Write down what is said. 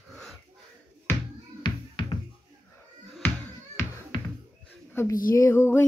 अब ये हो गई।